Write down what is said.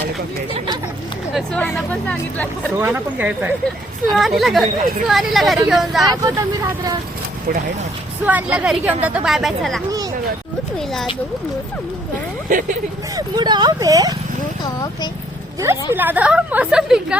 Lollipop घ्यायचं. सुहाना पण सांगितलं. सोहाना पण घ्यायचा आहे. सुहानीला घरी घेऊन जा. कोथंबीर अद्रक. पुढे आहे ना. सुहानीला घरी घेऊन जातो. बाय बाय, चला. मूड ऑफ आहे. ज्यूस पिला दो मौसमी का.